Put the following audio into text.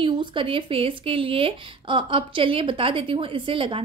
Use करिए face के लिए। अब चलिए बता देती हूँ इसे लगाने।